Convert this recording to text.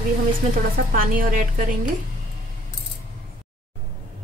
अभी हम इसमें थोड़ा सा पानी और ऐड करेंगे।